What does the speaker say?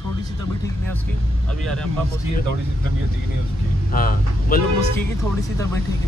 थोड़ी सी तबीयत ठीक नहीं है उसकी, अभी आ रहे हैं पापा उसकी थोड़ी सी तबीयत ठीक नहीं है उसकी। हाँ मतलब मुस्की की थोड़ी सी तबीयत ठीक।